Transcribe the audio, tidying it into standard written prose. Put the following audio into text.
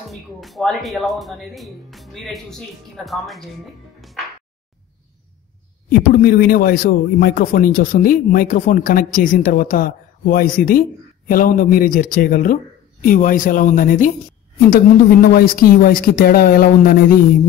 మీకు క్వాలిటీ ఎలా ఉందనేది మీరే చూసి కింద కామెంట్ చేయండి. ఇప్పుడు మీరు వినే వాయిస్ ఈ మైక్రోఫోన్ నుంచి వస్తుంది. మైక్రోఫోన్ కనెక్ట్ చేసిన తర్వాత వాయిస్ ఇది ఎలా ఉందో మీరే జడ్జ్ చేయగలరు. ఈ వాయిస్ ఎలా ఉందనేది, ఇంతకుముందు విన్న వాయిస్కి ఈ వాయిస్కి తేడా ఎలా ఉందనేది.